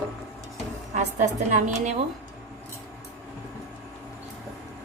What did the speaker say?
আস্তে আস্তে নামিয়ে নেব।